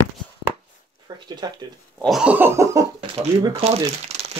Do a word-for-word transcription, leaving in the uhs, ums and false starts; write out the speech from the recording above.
Prick detected. Oh. You recorded.